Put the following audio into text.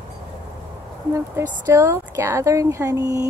Look, they're still gathering honey.